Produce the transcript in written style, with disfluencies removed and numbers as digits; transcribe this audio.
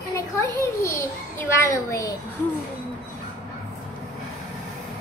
When I called him, he ran away.